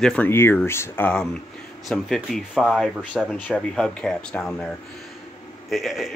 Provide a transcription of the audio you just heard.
Different years, some 55 or 7 Chevy hubcaps down there.